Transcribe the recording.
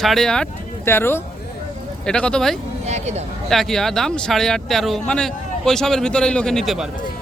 8.5, 13। এটা কত ভাই? একই দাম। একই দাম, 8.5, 13, মানে ওই সবের ভিতরেই লোকে নিতে পারবে।